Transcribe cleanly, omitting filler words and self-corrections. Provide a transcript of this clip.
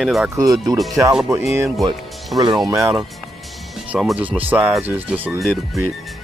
I could do the caliper end, but it really don't matter. So I'm gonna just massage this just a little bit.